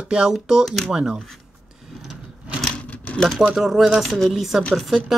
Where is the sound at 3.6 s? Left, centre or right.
Centre.